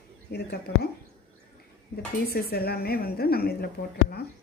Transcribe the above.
இதுக்கப்புறம் இந்த பீசஸ் எல்லாமே வந்து நம்ம இதில் போட்டுடலாம்.